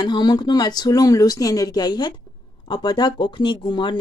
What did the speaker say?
Համընկնում է ցուլում լուսնի էներգիայի հետ, ապա դա կօգնի գումար։